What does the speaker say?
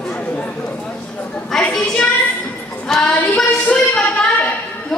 А сейчас небольшой подарок.